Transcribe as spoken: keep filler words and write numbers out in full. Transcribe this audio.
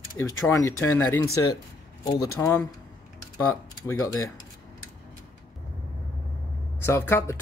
It was trying to turn that insert all the time, but we got there. So I've cut the